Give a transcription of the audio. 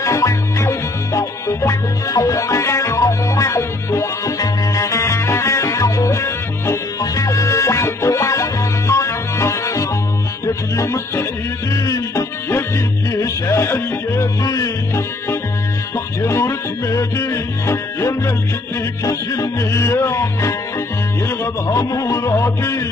ذاك اليوم السعيدي يا زيد فيه شاعل قادي بختي نور تمادي يا الملك ديك الجنية يرغبها مرادي.